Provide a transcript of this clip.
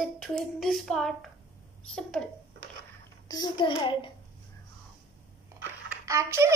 Twin this part. Simple. This is the head. Actually,